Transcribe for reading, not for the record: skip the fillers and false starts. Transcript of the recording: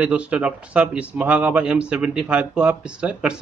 दोस्तों डॉक्टर साहब इस महागाबा M75 को आप प्रिस्क्राइब कर सकते।